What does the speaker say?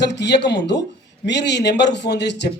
తీయకముందు మీరు ఈ నెంబర్కు ఫోన్ చేసి చెప్తే.